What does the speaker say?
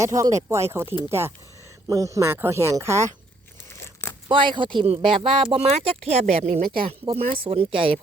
ายทองได้ปล่อยเขาถิ่มจ้ะ มึงหมากเขาแห้งค่ะ ปล่อยเขาถิ่มแบบว่าบ่มาจักเทื่อแบบนี้แหมจ้ะ บ่มาสนใจ